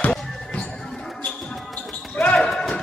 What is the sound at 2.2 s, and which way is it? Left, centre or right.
Basketball bounce, left.